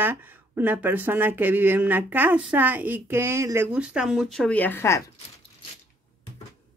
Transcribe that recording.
Una persona que vive en una casa y que le gusta mucho viajar.